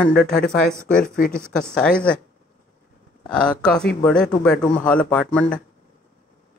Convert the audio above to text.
135 square feet इसका size है। काफ़ी बड़े 2 bedroom hall apartment है।